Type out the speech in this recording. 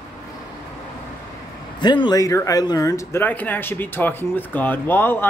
Then later I learned that I can actually be talking with God while